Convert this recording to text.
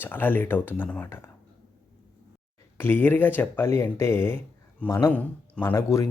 చాలా లేట్ అవుతుందన్నమాట. క్లియర్గా చెప్పాలి అంటే మనం మన గురించి.